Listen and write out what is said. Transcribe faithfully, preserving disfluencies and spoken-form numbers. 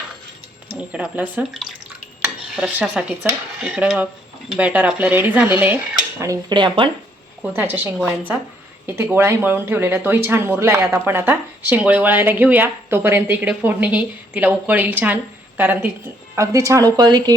इकडं आपलं असं रश्श्यासाठीचं इकडं बॅटर आपलं रेडी झालेलं आहे. आणि इकडे आपण कुळथाच्या शेंगोळ्यांचा इथे गोळाही मळून ठेवलेला आहे, तोही छान मुरला आहे. आता आपण आता शेंगोळे वळायला घेऊया. तोपर्यंत इकडे फोडणीही तिला उकळील छान, कारण ती अगदी छान उकळली की.